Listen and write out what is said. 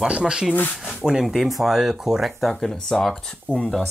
Waschmaschinen und in dem Fall korrekter gesagt um das